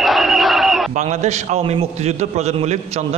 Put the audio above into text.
বাংলাদেশ আওয়ামী মুক্তিযুদ্ধ প্রজন্ম লীগ।